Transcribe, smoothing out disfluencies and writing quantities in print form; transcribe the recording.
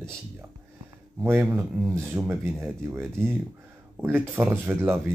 العشية. المهم نمزجو ما بين هادي وهادي، واللي تفرج في هاد la.